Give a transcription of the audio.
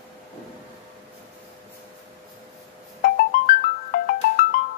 (no speech)